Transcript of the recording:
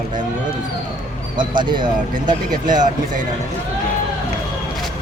Time కూడా చూసుకుంటారు. వాళ్ళు 10:30కి ఎట్లా అడ్మిట్ అయినా అనేది చూద్దాం.